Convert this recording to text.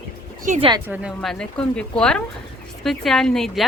Їдять вони в мене комбікорм спеціальний для